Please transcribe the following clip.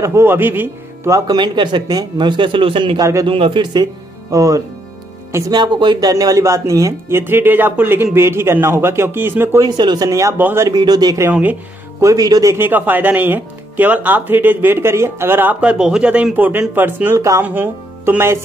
हो अभी भी तो आप कमेंट कर सकते हैं, मैं उसका सोल्यूशन निकाल कर दूंगा फिर से। और इसमें आपको कोई डरने वाली बात नहीं है। ये 3 डेज आपको लेकिन वेट ही करना होगा, क्योंकि इसमें कोई सोल्यूशन नहीं है। आप बहुत सारी वीडियो देख रहे होंगे, कोई वीडियो देखने का फायदा नहीं है, केवल आप 3 डेज वेट करिए। अगर आपका बहुत ज़्यादा इंपॉर्टेंट पर्सनल काम हो तो मैं।